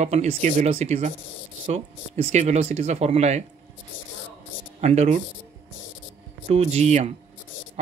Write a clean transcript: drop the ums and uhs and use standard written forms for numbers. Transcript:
आपण एस्केप व्हेलॉसिटीचा. सो escape व्हेलॉसिटीचा formula आहे under root 2 GM.